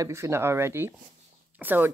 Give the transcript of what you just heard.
If you're not already. So